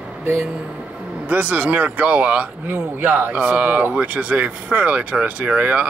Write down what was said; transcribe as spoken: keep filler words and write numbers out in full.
Then this is near Goa. New, yeah, it's uh, Goa. Which is a fairly touristy area.